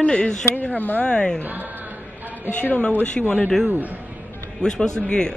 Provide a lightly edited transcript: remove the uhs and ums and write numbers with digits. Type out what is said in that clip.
Is changing her mind and she don't know what she want to do. We're supposed to get